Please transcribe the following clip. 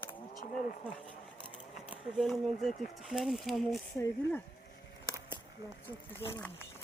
İçiler ufak. Bu benim önce diktiklerim tam olsaydılar. Bunlar çok güzel olmuş.